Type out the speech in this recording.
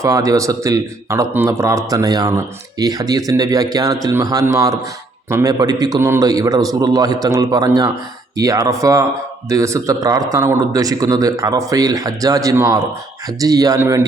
ദിവസത്തിൽ നടത്തുന്ന പ്രാർത്ഥനയാണ്. ഈ ഹദീസിന്റെ വ്യാഖ്യാനത്തിൽ മഹാന്മാർ നമ്മെ പഠിപ്പിക്കുന്നുണ്ട്. ഇവിടെ റസൂലുള്ളാഹി തങ്ങൾ പറഞ്ഞ ഈ അറഫ ദിവസത്തെ പ്രാർത്ഥന കൊണ്ട് ഉദ്ദേശിക്കുന്നത് അറഫയിൽ ഹജ്ജാജിമാർ ഹജ്ജ് ചെയ്യാൻ വേണ്ടി.